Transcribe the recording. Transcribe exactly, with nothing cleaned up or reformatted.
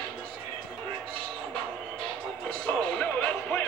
Oh no, that's